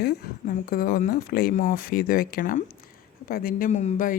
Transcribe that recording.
നമുക്കിത് ഒന്ന് flame off ചെയ്ത് വെക്കണം. അപ്പോൾ അതിന്റെ മുമ്പായിട്ട്.